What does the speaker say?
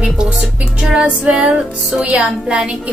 Post a picture as well. So yeah, I'm planning.